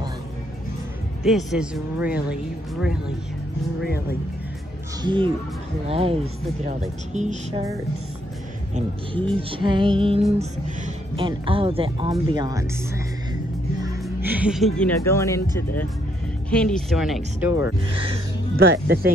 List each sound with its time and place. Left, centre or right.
1.2 s speech: centre
5.0 s speech: centre
9.4 s speech: centre
18.6 s speech: right